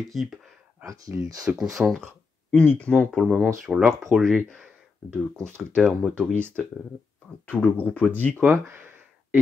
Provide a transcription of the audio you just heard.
L'équipe, alors qu'ils se concentrent uniquement pour le moment sur leur projet de constructeur motoriste, tout le groupe Audi quoi.